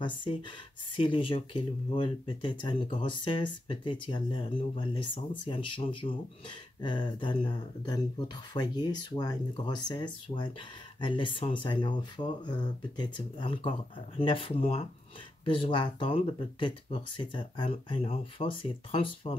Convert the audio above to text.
Passer, c'est les gens qui veulent peut-être une grossesse, peut-être il y a la nouvelle naissance, il y a un changement dans votre foyer, soit une grossesse, soit une naissance d'un enfant, peut-être encore 9 mois, besoin d'attendre, peut-être pour un enfant, c'est transformé.